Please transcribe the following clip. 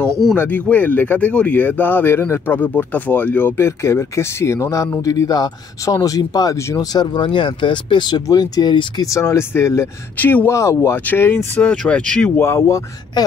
Una di quelle categorie da avere nel proprio portafoglio. Perché? Perché sì, non hanno utilità, sono simpatici, non servono a niente, spesso e volentieri schizzano alle stelle. Chihuahua Chains, cioè Chihuahua, è